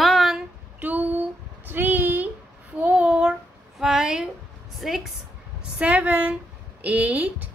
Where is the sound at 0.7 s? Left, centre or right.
Right.